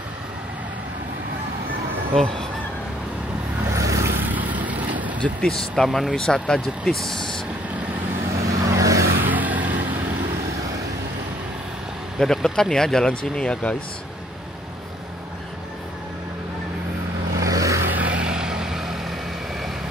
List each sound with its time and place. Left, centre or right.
3.7 s vehicle: right
4.3 s vehicle: right
5.5 s speech: centre
8.5 s vehicle: right
9.2 s vehicle: right
12.2 s speech: centre
17.4 s vehicle: right
17.9 s vehicle: right; by 19.1 s centre